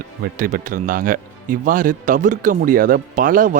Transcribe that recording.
வெற்றி பெற்றிருந்தாங்க. இவ்வாறு தவிர்க்க முடியாத பல